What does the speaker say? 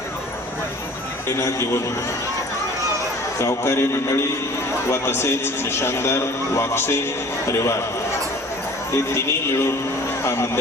घेऊन गावकरी मंडळी व तसेच निशानदार वाकसे परिवार हे तिन्ही मिळून हा मंदिर.